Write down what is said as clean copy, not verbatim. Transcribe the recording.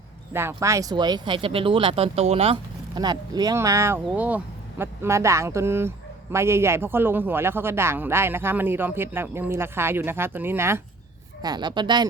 ด่างป้ายสวยใครจะไปรู้ล่ะตอนโตเนาะขนาดเลี้ยงมาโอ้โห มาด่างจนใบใหญ่ๆเพราะเขาลงหัวแล้วเขาก็ด่างได้นะคะมณีล้อมเพชรนะยังมีราคาอยู่นะคะตัวนี้นะ ค่ะแล้วก็ได้